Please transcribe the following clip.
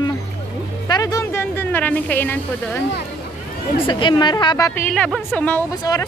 Tara doon, doon, doon. Maraming kainan po doon. Eh, marhaba pila, bunso. Maubos oras.